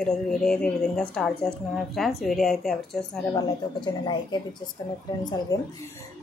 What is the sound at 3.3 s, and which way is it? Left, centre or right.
A woman's voice, centre.